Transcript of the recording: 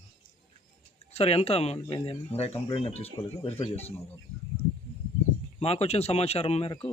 Sir, ఎంత amount పోయింది? ఇంకా కంప్లైంట్ నేను తీసుకోలేదు, వెరిఫై చేస్తున్నాం. మాకు వచ్చిన సమాచారం మేరకు.